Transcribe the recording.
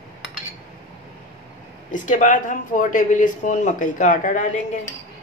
इसके बाद हम 4 टेबल स्पून मकई का आटा डालेंगे।